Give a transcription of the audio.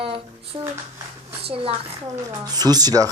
Su silahım var. Su silahı.